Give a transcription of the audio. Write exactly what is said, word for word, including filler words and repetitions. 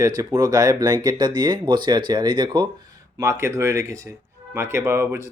আছে, পুরো গায়ে ব্ল্যাঙ্কেটটা দিয়ে বসে আছে। আর এই দেখো মাকে ধরে রেখেছে, মাকে বাবা বলছে।